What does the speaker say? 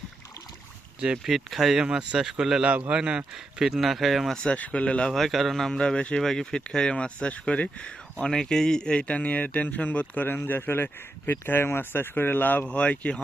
যে ফিট খাইয়ে মাছ চাষ করলে লাভ হয় না ফিট না খাইয়ে মাছ চাষ করলে লাভ হয়, কারণ আমরা বেশিরভাগই ফিট খাইয়ে মাছ চাষ করি। অনেকেই এইটা নিয়ে টেনশন বোধ করেন যে আসলে ফিট খাইয়ে মাছ চাষ করে লাভ হয় কি।